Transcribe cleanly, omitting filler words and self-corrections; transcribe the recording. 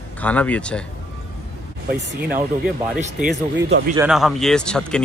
खाना भी अच्छा है। भाई सीन आउट हो गया, बारिश तेज़ हो गई, तो अभी जो है ना हम ये इस छत के।